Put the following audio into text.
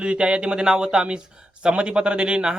त्या यादीमध्ये नाव होतं, आम्ही संमतीपत्र दिली.